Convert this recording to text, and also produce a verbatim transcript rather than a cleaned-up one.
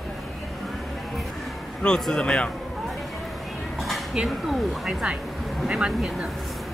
肉质怎么样？甜度还在，还蛮甜的。